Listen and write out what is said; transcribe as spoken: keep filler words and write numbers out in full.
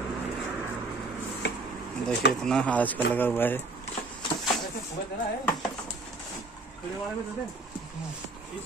देखिए इतना आज का लगा हुआ है।